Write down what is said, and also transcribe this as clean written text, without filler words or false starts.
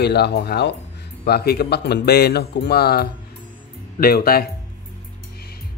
Là hoàn hảo, và khi các bác mình bê nó cũng đều tay.